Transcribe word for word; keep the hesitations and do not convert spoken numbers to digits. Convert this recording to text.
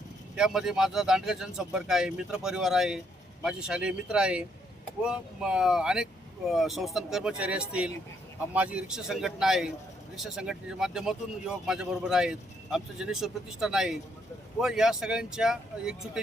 त्यामध्ये माझा दांडगा जनसंपर्क आहे, मित्रपरिवार आहे, माझे शालेय मित्र आहे व म- अनेक अ, संस्थान कर्मचारी असतील, अ, माझी रिक्षा संघटना आहे, रिक्षा संघटनेच्या माध्यमातून युवक माझ्याबरोबर आहेत, आमचं जनेश्वर प्रतिष्ठान आहे व या सगळ्यांच्या एकजुटीने.